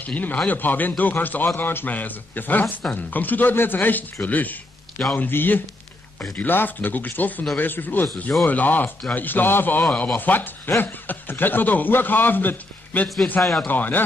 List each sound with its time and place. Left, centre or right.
0.0 s a man's voice: left
13.4 s speech: centre
13.7 s speech: left